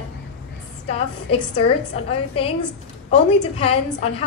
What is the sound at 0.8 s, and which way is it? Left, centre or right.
A woman's voice, centre.